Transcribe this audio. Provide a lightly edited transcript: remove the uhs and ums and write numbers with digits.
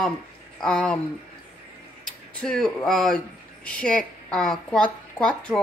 To shake cuatro.